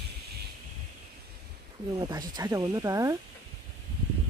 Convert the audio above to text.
풍경아 다시 찾아오너라.